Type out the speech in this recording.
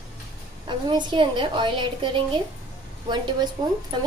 अब हम इसके अंदर ऑयल ऐड करेंगे 1 टेबलस्पून। हम।